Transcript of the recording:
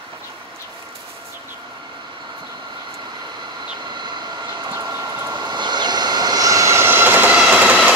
(no speech)